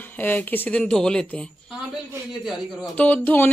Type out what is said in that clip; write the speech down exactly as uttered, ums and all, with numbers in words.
अ, किसी दिन धो लेते हैं। हाँ, बिल्कुल, ये तैयारी करो आप। तो धोने।